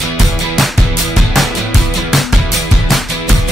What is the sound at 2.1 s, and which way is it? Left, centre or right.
Music, centre.